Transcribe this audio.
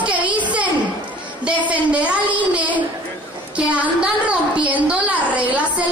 Que dicen defender al INE, que andan rompiendo las reglas.